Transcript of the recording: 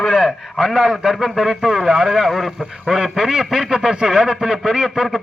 அன்னாள் கர்ப்பம் தரித்து ஒரு பெரிய தீர்க்கதரிசி, வேதத்திலே பெரிய தீர்க்க.